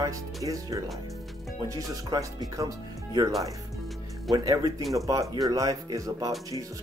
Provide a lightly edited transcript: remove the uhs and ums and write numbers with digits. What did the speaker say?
Christ is your life, when Jesus Christ becomes your life, when everything about your life is about Jesus.